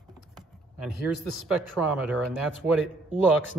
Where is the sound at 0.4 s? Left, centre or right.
Centre.